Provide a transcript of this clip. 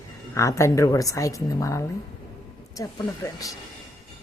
ఆ తండ్రి కూడా సాకింది మనల్ని. చెప్పండి ఫ్రెండ్స్.